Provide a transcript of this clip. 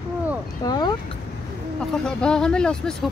Բաղ։ Ախր բա համ էլ ասում ես։